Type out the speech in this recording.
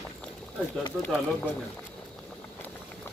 ไอ้จอด ไปจอดรถบ่เนี่ย